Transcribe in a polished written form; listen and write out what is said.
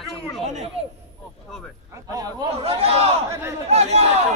Dove?